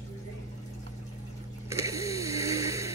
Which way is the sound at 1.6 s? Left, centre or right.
Centre.